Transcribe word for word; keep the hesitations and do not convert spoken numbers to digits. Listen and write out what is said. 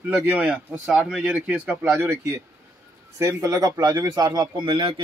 लगे हुए हैं। और साथ में ये रखिए इसका प्लाजो रखिए, सेम कलर का प्लाजो भी साथ में आपको मिलने।